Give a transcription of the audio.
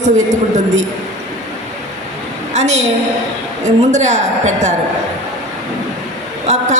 ఎత్తుకుంటుంది అని ముందర పెడతారు.